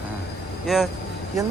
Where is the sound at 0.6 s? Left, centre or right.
Centre.